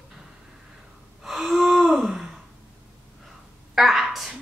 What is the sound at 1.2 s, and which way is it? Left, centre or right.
Gasp, centre.